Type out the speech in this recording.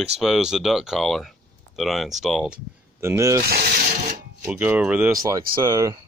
Expose the duck collar that I installed. Then this, we'll go over this like so.